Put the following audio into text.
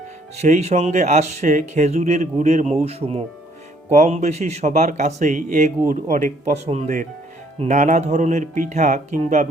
সেই সঙ্গে আসছে খেজুরের গুড়ের মৌসুমও। কম বেশি সবার কাছেই এ গুড় অনেক পছন্দের। নানা ধরনের পিঠা কিংবা।